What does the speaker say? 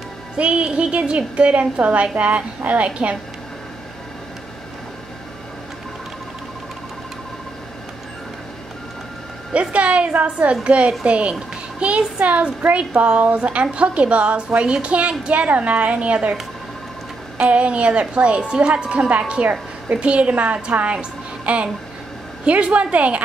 See, he gives you good info like that. I like him. This guy is also a good thing. He sells great balls and Pokeballs where you can't get them at any other place. You have to come back here repeated amount of times. And here's one thing.